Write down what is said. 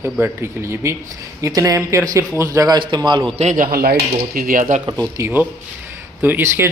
Battery के लिए भी। इतने एम्पियर सिर्फ उस जगह इस्तेमाल होते हैं जहां लाइट बहुत ही ज़्यादा कटौती हो। तो इसके।